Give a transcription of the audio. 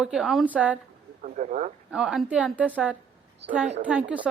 Okay, అవును sir. అంతేనా? అంతే అంతే sir. Thank you sir.